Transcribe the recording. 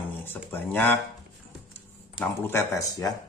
Ini sebanyak 60 tetes ya.